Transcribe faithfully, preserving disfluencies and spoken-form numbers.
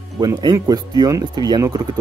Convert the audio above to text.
Bueno, en cuestión, este villano creo que